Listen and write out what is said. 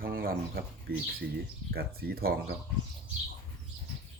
ทั้งลำครับ ปีกสีกัดสีทองครับ